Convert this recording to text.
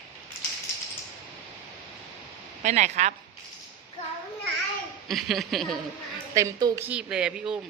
ไปไหนครับ เต็มตู้คีบเลยอะพี่อุ้ม